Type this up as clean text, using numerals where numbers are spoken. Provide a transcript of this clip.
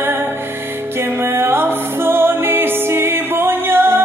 και με άφθονη συμπονιά.